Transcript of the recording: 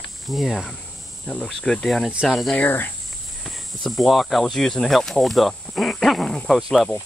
Yeah, that looks good down inside of there. It's a block I was using to help hold the post level.